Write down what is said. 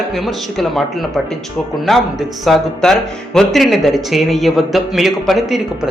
విమర్శకుల మాటలను పట్టించుకోకుండా ముందుకు సాగుతారు. ఒత్తిడిని దరిచేయనీయవద్దు. మీ యొక్క పనితీరుకు.